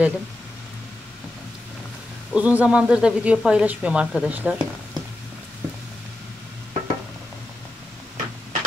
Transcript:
Uzun zamandır da video paylaşmıyorum arkadaşlar.